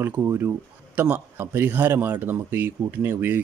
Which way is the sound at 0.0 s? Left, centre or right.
Right.